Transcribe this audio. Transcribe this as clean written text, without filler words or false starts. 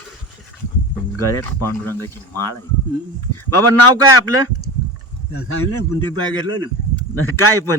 गळ्यात पांडुरंगाची माळ आहे. बाबा, नाव काय आपलं? सांगितलं पण ते बॅग घेतलं ना. काय पण.